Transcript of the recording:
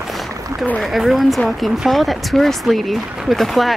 Look at where everyone's walking. Follow that tourist lady with the flag.